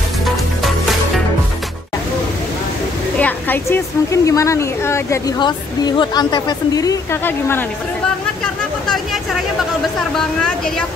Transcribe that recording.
Ya, Kak Icis, mungkin gimana nih jadi host di HUT Antv sendiri, kakak gimana nih? Seru banget karena aku tahu ini acaranya bakal besar banget, jadi aku